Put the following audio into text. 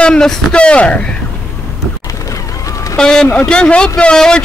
From the store. I mean, I can't help that I like.